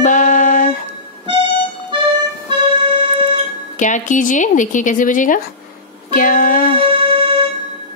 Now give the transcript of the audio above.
बार क्या कीजिए, देखिए कैसे बजेगा, क्या।